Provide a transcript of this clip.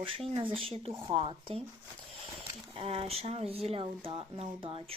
На защиту хати. Ще зілля на удачу.